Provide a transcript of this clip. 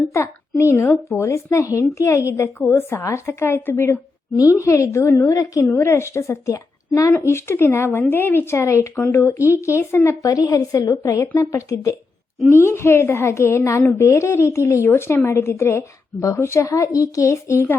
ಅಂತ. ನೀನು ಪೊಲೀಸ್ನ ಹೆಂಡತಿಯಾಗಿದ್ದಕ್ಕೂ ಸಾರ್ಥಕ ಆಯ್ತು ಬಿಡು. ನೀನು ಹೇಳಿದ್ದು 100ಕ್ಕೆ 100ರಷ್ಟು ಸತ್ಯ. ನಾನು ಇಷ್ಟು ದಿನ ಒಂದೇ ವಿಚಾರ ಇಟ್ಕೊಂಡು ಈ ಕೇಸನ್ನು ಪರಿಹರಿಸಲು ಪ್ರಯತ್ನ ಪಡ್ತಿದ್ದೆ. ನೀನು ಹೇಳಿದ ಹಾಗೆ ನಾನು ಬೇರೆ ರೀತಿಯಲ್ಲಿ ಯೋಚನೆ ಮಾಡಿದಿದ್ರೆ ಬಹುಶಃ ಈ ಕೇಸ್ ಈಗ.